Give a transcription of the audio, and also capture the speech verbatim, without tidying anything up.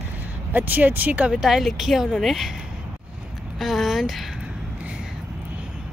अच्छी अच्छी कविताएं लिखी है उन्होंने। एंड।